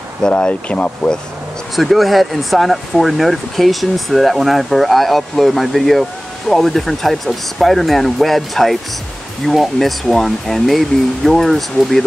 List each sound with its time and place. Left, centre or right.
0.3 s speech: left
1.8 s speech: centre